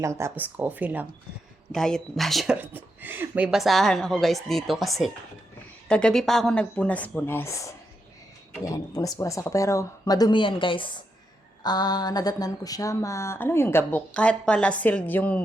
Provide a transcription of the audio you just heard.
Lang tapos coffee lang. Diet basher. May basahan ako guys dito kasi kagabi pa ako nagpunas-punas. Yan, punas-punas ako. Pero madumi yan guys. Nadatnan ko siya, ano yung gabok. Kahit pala sealed yung